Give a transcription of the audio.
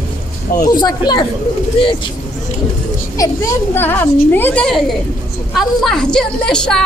Uzaklaştırdık. Ben daha ne diyeyim? Allah Celle.